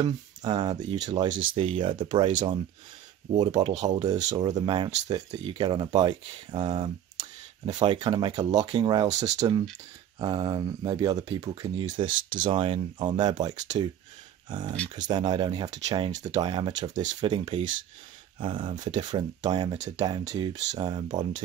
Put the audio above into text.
That utilizes the braze-on water bottle holders or other mounts that you get on a bike. And if I kind of make a locking rail system, maybe other people can use this design on their bikes too, because then I'd only have to change the diameter of this fitting piece for different diameter down tubes, bottom tubes.